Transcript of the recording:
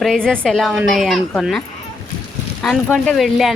Prices ఎలా ఉన్నాయి అనుకుంటే వెళ్ళాను.